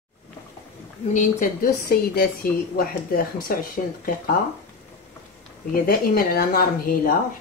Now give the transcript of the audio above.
منين تدوز سيداتي واحد 25 دقيقة، وهي دائما على نار مهيله.